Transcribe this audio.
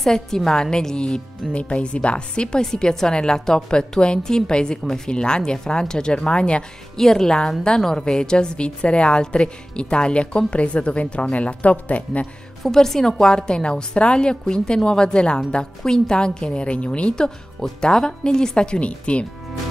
Settima nei Paesi Bassi, poi si piazzò nella top 20 in paesi come Finlandia, Francia, Germania, Irlanda, Norvegia, Svizzera e altri, Italia compresa, dove entrò nella top 10. Fu persino quarta in Australia, quinta in Nuova Zelanda, quinta anche nel Regno Unito, ottava negli Stati Uniti.